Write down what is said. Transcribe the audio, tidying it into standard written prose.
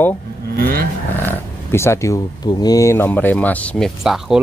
Nah, bisa dihubungi nomor Mas Miftahul.